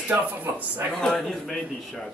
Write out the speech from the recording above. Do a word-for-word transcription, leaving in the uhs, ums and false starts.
Stuff of a second. No, he's made these shots.